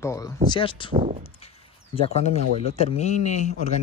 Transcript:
Todo, ¿cierto? Ya cuando mi abuelo termine, organiza.